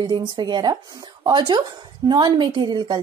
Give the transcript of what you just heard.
Buildings वगैरह। और जो नॉन मटेरियल।